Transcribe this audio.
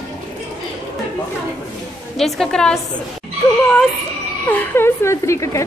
Здесь как раз класс! Смотри, какая.